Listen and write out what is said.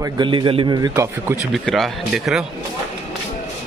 भाई गली गली में भी काफ़ी कुछ बिक रहा है, देख रहे हो।